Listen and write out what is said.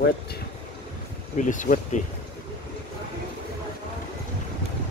Wet, really sweaty.